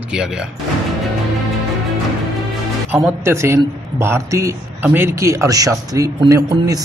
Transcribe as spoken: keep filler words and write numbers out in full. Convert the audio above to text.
किया गया। अमर्त्य सेन भारतीय अमेरिकी अर्थशास्त्री, उन्हें उन्नीस।